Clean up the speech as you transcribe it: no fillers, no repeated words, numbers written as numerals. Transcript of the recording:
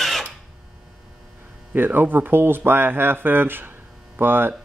It overpulls by a half inch, but